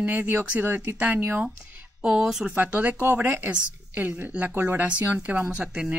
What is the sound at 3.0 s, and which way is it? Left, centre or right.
A woman's voice, right.